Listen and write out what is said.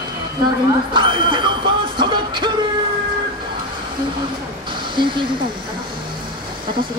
当然です。相手のバーストが来る。緊急事態です。私が。